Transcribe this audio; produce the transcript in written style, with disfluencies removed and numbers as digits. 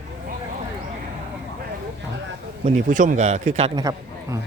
มื้อนี้ผู้ชมก็คึกคักนะครับ